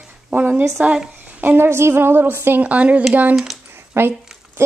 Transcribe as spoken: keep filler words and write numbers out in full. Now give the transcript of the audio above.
One on this side. And there's even a little thing under the gun right